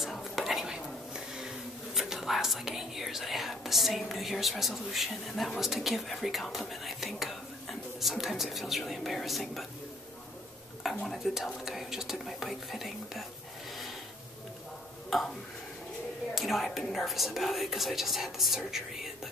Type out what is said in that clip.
But anyway, for the last like 8 years, I had the same New Year's resolution, and that was to give every compliment I think of. And sometimes it feels really embarrassing, but I wanted to tell the guy who just did my bike fitting that, you know, I'd been nervous about it because I just had the surgery.